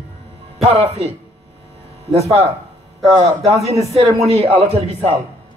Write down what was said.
Paraphé, n'est-ce pas, dans une cérémonie à l'hôtel Vissal.